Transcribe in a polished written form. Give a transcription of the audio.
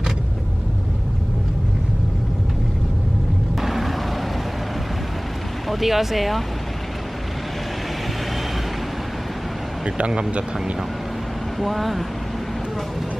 어디 가세요? 일당 감자탕이요. 와.